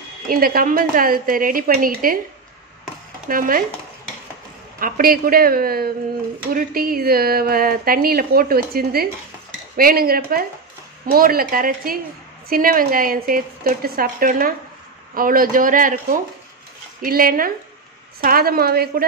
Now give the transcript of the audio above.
இந்த கம்பஞ்சாதத்தை ரெடி பண்ணிக்கிட்டு நாம் அப்படியே கூட உருட்டி இது தண்ணியில் போட்டு வச்சிருந்து வேணுங்கிறப்ப மோரில் கரைச்சி சின்ன வெங்காயம் சேர்த்து தொட்டு சாப்பிட்டோன்னா அவ்வளோ ஜோராக இருக்கும். இல்லைன்னா சாதமாகவே கூட.